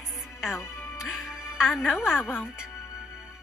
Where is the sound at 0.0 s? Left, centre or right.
Centre.